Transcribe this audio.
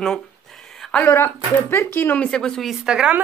Allora, per chi non mi segue su Instagram,